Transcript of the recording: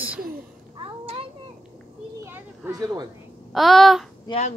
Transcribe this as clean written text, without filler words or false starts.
Where's the other one? Yeah.